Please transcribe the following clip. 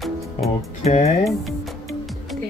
Ok.